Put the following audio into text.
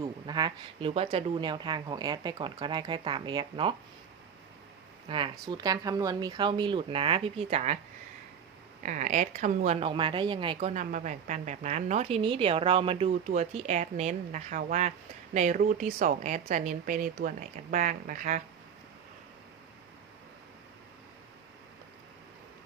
อยู่นะคะ หรือว่าจะดูแนวทางของแอดไปก่อนก็ได้ค่อยตามแอดเนาะ สูตรการคำนวณมีเข้ามีหลุดนะพี่ๆจ๋า แอดคำนวณออกมาได้ยังไงก็นำมาแบ่งปันแบบนั้นเนาะทีนี้เดี๋ยวเรามาดูตัวที่แอดเน้นนะคะว่าในรูดที่2แอดจะเน้นไปในตัวไหนกันบ้างนะคะ